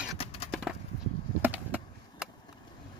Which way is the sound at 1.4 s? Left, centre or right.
Right.